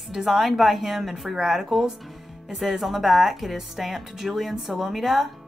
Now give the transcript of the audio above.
Designed by him and Free Radicals. It says on the back, it is stamped Julian Solomita.